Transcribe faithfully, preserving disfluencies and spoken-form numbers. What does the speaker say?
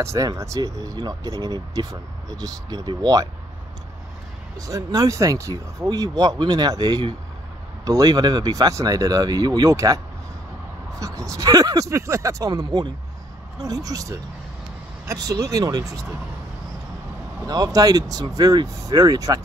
That's them. That's it. You're not getting any different. They're just gonna be white. So no thank you. For all you white women out there who believe I'd ever be fascinated over you or your cat, fucking, especially at that time in the morning, not interested. Absolutely not interested. You know, I've dated some very, very attractive